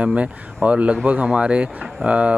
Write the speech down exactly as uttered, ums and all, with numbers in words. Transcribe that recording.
में और लगभग हमारे।